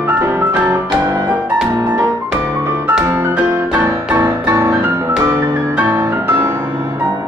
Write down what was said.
(no speech)